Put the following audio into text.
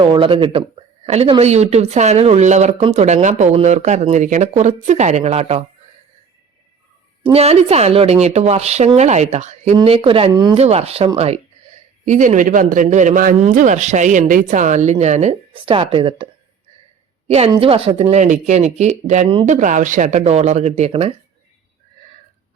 Dollar കിട്ടും. അല്ലെങ്കിൽ നമ്മൾ യൂട്യൂബ് ചാനൽ ഉള്ളവർക്കും തുടങ്ങാൻ പോകുന്നവർക്കും അറിഞ്ഞിരിക്കേണ്ട കുറച്ച് കാര്യങ്ങളാട്ടോ. ഞാൻ ഈ ചാനൽ തുടങ്ങിയിട്ട് വർഷങ്ങളായിട്ടാ. ഇന്നേക്കൊരു 5 വർഷം ആയി. ഈ ജനുവരി 12 വരുമ്പോൾ 5 വർഷമായി എന്റെ ഈ ചാനൽ ഞാൻ സ്റ്റാർട്ട് ചെയ്തിട്ട്. ഈ 5 വർഷത്തിനിടയ്ക്ക് എനിക്ക് 2 പ്രാവശ്യമായിട്ട് ഡോളർ കിട്ടിയേക്കണേ.